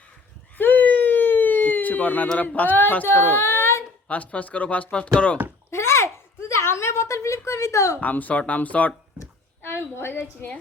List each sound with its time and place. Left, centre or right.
0.5 s a sound: left
2.6 s speech: left
4.1 s speech: left
5.7 s a sound: left
6.5 s a woman's voice: left
8.0 s speech: left
10.2 s speech: left